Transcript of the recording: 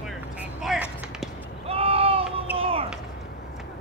Fire! Oh, the Lord!